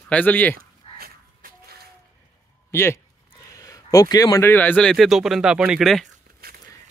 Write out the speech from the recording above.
रायझल ये ये. ओके मंडळी, रायझल येते तोपर्यंत आपण इकडे.